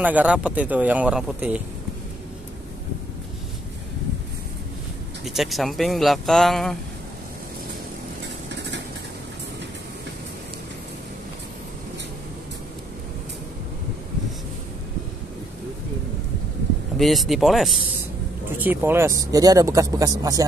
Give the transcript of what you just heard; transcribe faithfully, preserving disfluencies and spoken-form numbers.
Agak rapet itu yang warna putih. Dicek samping belakang. Habis dipoles, cuci poles. Jadi ada bekas-bekas masih.